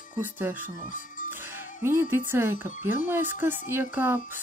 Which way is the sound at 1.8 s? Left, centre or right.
Centre.